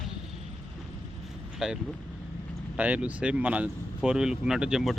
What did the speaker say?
టైర్లు సేమ్ మన ఫోర్ వీల్కి ఉన్నట్టు జంబో.